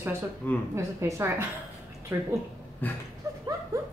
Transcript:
Recipe, sorry, I dribbled.